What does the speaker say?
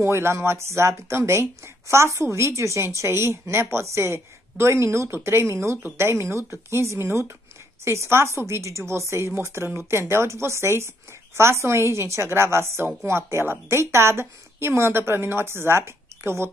Oi lá no WhatsApp também. Faça o vídeo, gente, aí, né? Pode ser 2 minutos, 3 minutos, 10 minutos, 15 minutos. Vocês façam o vídeo de vocês mostrando o tendel de vocês. Façam aí, gente, a gravação com a tela deitada e manda pra mim no WhatsApp, que eu vou